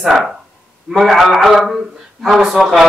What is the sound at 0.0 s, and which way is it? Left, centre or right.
Speech, centre.